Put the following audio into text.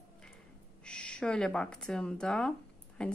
Şöyle baktığımda hani